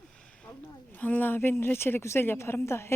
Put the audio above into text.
Vallahi ben reçeli güzel yaparım da.